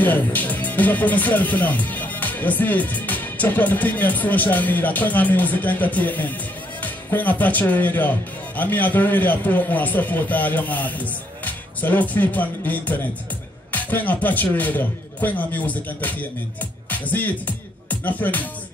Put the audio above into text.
Yeah. Big up on yourself, you know. You see it? Check out the thing on social media, Kwenga Music Entertainment, Kwenga Apache Radio. And me at the radio Portmore, I support all young artists. So look for it on the internet. Kwenga Apache Radio, Kwenga Music Entertainment. You see it? No friends.